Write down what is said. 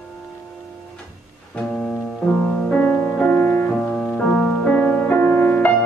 (no speech)